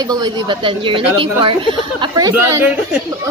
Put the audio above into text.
With you, but then you're looking for a person.